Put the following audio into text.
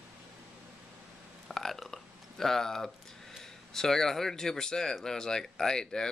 I don't know. So I got 102%, and I was like, alright then.